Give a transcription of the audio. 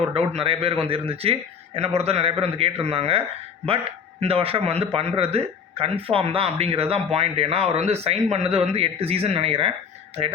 ஒரு டவுட் நிறைய பேருக்கு வந்து இருந்துச்சு. என்னை பொறுத்த நிறைய பேர் வந்து கேட்டிருந்தாங்க. பட் இந்த வருஷம் வந்து பண்ணுறது கன்ஃபார்ம் தான் அப்படிங்கிறது தான் பாயிண்ட். ஏன்னா அவர் வந்து சைன் பண்ணது வந்து 8 சீசன் நினைக்கிறேன்.